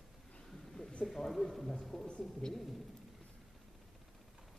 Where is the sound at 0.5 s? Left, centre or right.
Centre.